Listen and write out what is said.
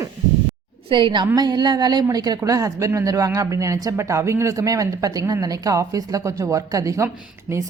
சரி, நம்ம எல்லா வேலையும் முடிக்கிறக்குள்ள ஹஸ்பண்ட் வந்துடுவாங்க அப்படின்னு நினச்சேன். பட் அவங்களுக்குமே வந்து பார்த்திங்கன்னா அந்த அன்றைக்கி ஆஃபீஸில் கொஞ்சம் ஒர்க் அதிகம். நீ